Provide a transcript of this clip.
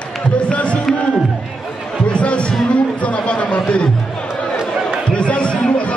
Président Zulu, Président Zulu aza na bana mabe. Président Zulu aza.